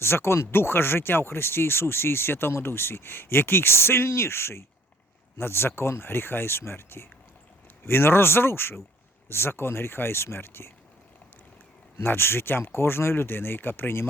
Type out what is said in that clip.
Закон Духа життя в Христі Ісусі і Святому Дусі, який сильніший над закон гріха і смерті. Він розрушив закон гріха і смерті над життям кожної людини, яка приймає.